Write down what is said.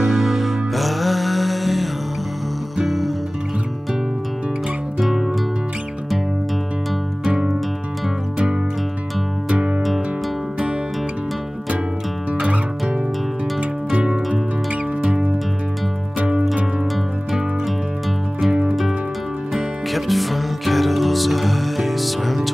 By all. Kept from kettles, I swam.